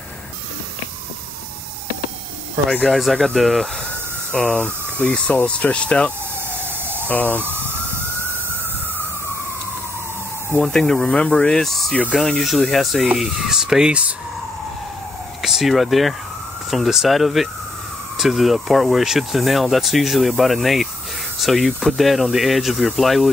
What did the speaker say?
Alright guys, I got the fleece all stretched out. One thing to remember is your gun usually has a space. You can see right there from the side of it to the part where it shoots the nail. That's usually about an eighth. So you put that on the edge of your plywood.